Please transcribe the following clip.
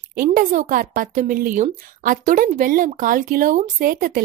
இண்டசோகார் 10 மில்லியும் அத்துடன் வெல்லம் 1/4 கிலோவும் சேர்த்து.